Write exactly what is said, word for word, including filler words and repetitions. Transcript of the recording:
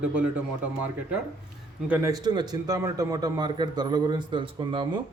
Tomato market. ఇంకా next ఇంకా Chintamani tomato market ధరల గురించి తెలుసుకుందాము.